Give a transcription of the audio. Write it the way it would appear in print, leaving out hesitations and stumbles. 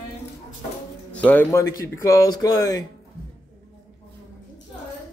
Save money, keep your clothes clean.